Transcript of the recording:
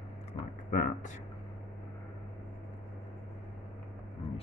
Like that. And you